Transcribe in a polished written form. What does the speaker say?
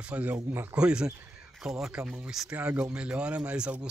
Fazer alguma coisa, coloca a mão, estraga ou melhora, mas alguns